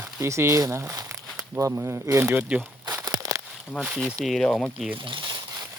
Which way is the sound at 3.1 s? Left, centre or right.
Right.